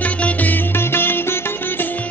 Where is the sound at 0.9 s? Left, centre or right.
Left.